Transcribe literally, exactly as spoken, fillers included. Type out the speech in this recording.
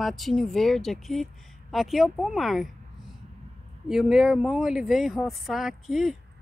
Matinho verde aqui. Aqui é o pomar. E o meu irmão, ele vem roçar aqui.